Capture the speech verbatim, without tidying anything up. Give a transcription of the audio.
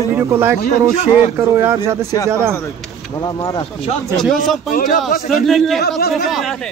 Video को like करो, share करो यार ज्यादा से ज्यादा। छह सौ पचास।